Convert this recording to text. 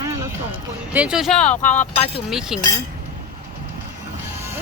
เราสองคน เจนชูชอบความว่าปลาจุ่มมีขิง